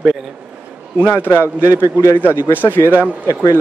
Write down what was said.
Bene. Un'altra delle peculiarità di questa fiera è quella